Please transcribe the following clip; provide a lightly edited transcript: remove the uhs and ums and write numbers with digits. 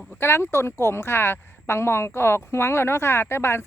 กำลังต้นกลมค่ะ บางหม่องก็ออกฮวงแล้วเนาะค่ะ แต่บาน